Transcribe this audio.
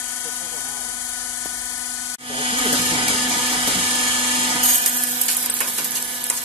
(no speech)